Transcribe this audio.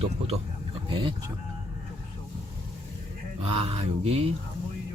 포도 옆에 와, 여기.